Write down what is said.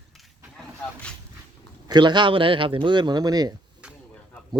คือราคาเมื่อไหร่ครับนี่มื้ออื่นมื้อนั้นมื้อนี้ ครับ